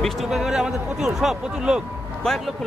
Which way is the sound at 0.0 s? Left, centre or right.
Centre.